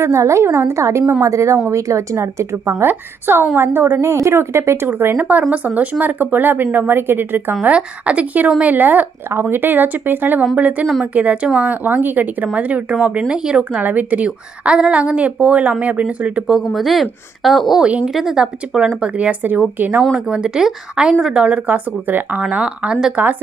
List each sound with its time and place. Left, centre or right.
0.0 s speech: right
2.8 s a woman's voice: right
5.3 s a woman's voice: right
7.6 s a woman's voice: right
16.5 s speech: centre
17.8 s a woman's voice: right
18.1 s speech: centre
18.9 s a woman's voice: right
20.2 s speech: centre; by 22.4 s right
22.4 s a woman's voice: centre